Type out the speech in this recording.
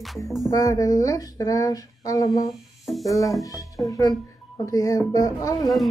Waar de luisteraars allemaal luisteren, want die hebben allemaal.